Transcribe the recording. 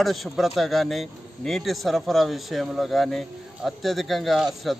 శుభ్రత కానీ, నీటి సరఫరా విషయంలో కానీ అత్యధికంగా శ్రద్ధ.